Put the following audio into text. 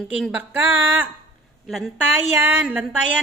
King baka, lantayan, lantayan.